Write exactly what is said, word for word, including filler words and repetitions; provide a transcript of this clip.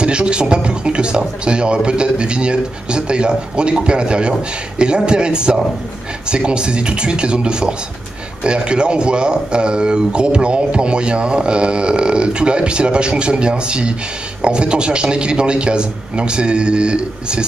Des choses qui ne sont pas plus grandes que ça, c'est-à-dire peut-être des vignettes de cette taille-là, redécoupées à l'intérieur. Et l'intérêt de ça, c'est qu'on saisit tout de suite les zones de force. C'est-à-dire que là, on voit euh, gros plan, plan moyen, euh, tout là, et puis si la page fonctionne bien, si en fait on cherche un équilibre dans les cases. Donc c'est